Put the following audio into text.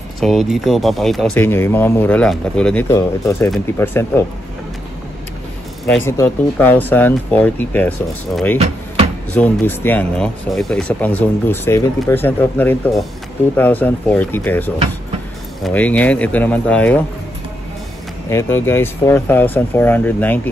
So dito papakita ko sa inyo yung mga mura lang. Katulad nito, ito 70% off. Price nito 2,040 pesos, okay? Zone Boost yan, no? So ito isa pang Zone Boost, 70% off na rin to, oh, 2,040 pesos. Okay, ngayon ito naman tayo. Ito guys, 4,498.